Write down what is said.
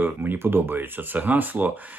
Мені подобається це гасло.